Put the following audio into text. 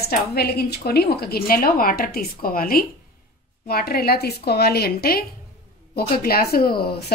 Stove వెలిగించుకొని ఒక గిన్నెలో వాటర్ తీసుకోవాలి. వాటర్ ఎలా తీసుకోవాలి అంటే ఒక గ్లాసు.